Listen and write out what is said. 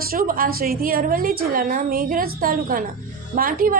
શુભ આશયથી અરવલ્લી જિલ્લાના મેઘરજ તાલુકાના બાંઠીવાડા.